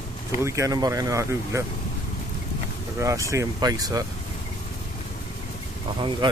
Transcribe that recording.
ചോദിക്കാനും പറയാനും ആരുമില്ല. രാഷ്ട്രീയം, പൈസ, അഹങ്കാരം.